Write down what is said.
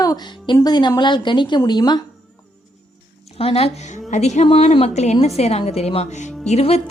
என்பதை நம்மளால் கணிக்க முடியுமா? ஆனால் அதிகமான மக்கள் என்ன செய்கிறாங்க தெரியுமா?